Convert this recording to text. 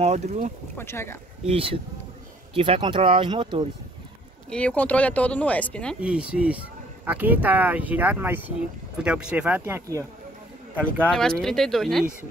Módulo Ponte H. Isso, que vai controlar os motores. E o controle é todo no ESP, né? Isso, isso. Aqui tá girado, mas se puder observar, tem aqui, ó. Tá ligado? É o ESP32, né? Isso.